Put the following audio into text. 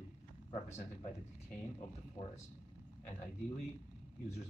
represented by the decaying of the forest. And ideally, users